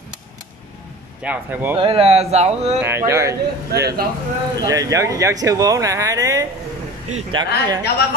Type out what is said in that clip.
Chào thầy bốn. Đây là giáo sư. Đây là giáo sư bốn nè, hai đi. Chào cả nhà.